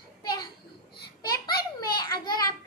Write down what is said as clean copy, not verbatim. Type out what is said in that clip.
Paper में अगर आप।